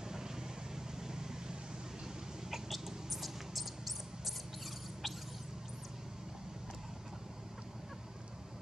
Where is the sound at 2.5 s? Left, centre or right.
Centre.